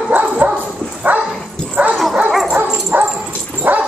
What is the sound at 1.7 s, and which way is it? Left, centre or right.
Dog, right.